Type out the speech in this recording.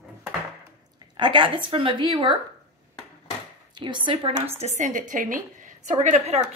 I got this from a viewer. He was super nice to send it to me. So we're going to put our